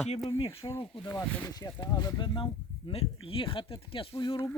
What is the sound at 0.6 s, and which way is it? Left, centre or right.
Speech, left.